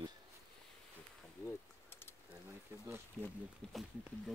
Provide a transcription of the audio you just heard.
Дивись, які дошки, блядь, під.